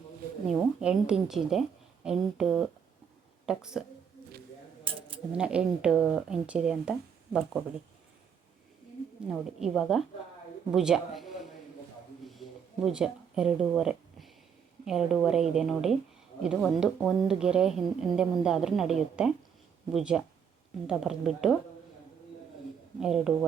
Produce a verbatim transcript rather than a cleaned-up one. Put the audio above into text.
ನೀವು ಎಂಟು ಇಂಚಿದೆ, ಎಂಟು ಟಕ್ಸ್ ಅದನ್ನು ಎಂಟು ಇಂಚಿದೆ ಅಂತ ಬರ್ಕೊಬಿಡಿ. ನೋಡಿ, ಇವಾಗ ಭುಜ ಭುಜ ಎರಡೂವರೆ ಎರಡೂವರೆ ಇದೆ ನೋಡಿ. ಇದು ಒಂದು ಒಂದು ಗೆರೆ ಹಿಂದೆ ಮುಂದೆ ಆದರೂ ನಡೆಯುತ್ತೆ. ಭುಜ ಅಂತ ಬರೆದ್ಬಿಟ್ಟು ಎರಡೂವರೆ.